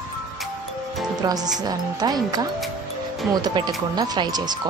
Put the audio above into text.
ఈ ప్రాసెస్ అంతా ఇంకా మూత పెట్టకుండా ఫ్రై చేసుకోవాలి.